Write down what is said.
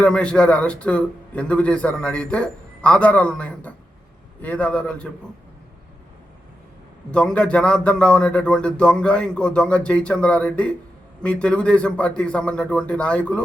రమేష్ గారి అరెస్టు ఎందుకు చేశారని అడిగితే ఆధారాలు ఉన్నాయంట. ఏది ఆధారాలు చెప్పు? దొంగ జనార్దన్ రావు అనేటటువంటి దొంగ, ఇంకో దొంగ జయచంద్రారెడ్డి, మీ తెలుగుదేశం పార్టీకి సంబంధించినటువంటి నాయకులు.